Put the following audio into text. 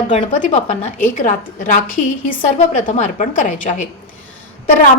गणपती बाप्पांना एक राखी ही सर्वप्रथम अर्पण करायची आहे. तर.